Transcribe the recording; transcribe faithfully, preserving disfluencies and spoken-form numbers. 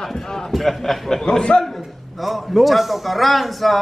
No salve. ¿No? No. Chato Carranza.